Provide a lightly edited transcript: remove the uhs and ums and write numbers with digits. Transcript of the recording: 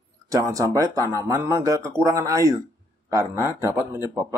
Jangan sampai tanaman mangga kekurangan air, karena dapat menyebabkan